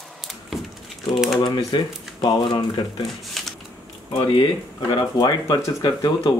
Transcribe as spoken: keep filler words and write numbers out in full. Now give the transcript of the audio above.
तो अब हम इसे पावर ऑन करते हैं। और ये अगर आप वाइट परचेज करते हो तो।